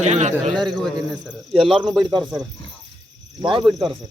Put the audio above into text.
ಎಲ್ಲರಿಗೂ ಓದಿನಿ sir. ಎಲ್ಲಾರನ್ನೂ ಬಡಿತಾರೆ sir, ಭಾಳ ಬಡಿತಾರೆ sir.